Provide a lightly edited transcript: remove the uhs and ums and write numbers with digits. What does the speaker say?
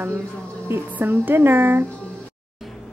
Eat some dinner.